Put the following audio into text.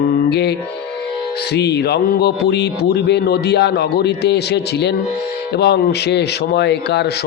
শ্রীরঙ্গপুরী পূর্বে নদিয়া নগরীতে এসেছিলেন এবং সে সময়কার।